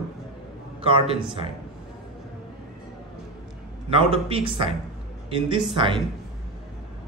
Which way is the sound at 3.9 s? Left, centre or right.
Centre.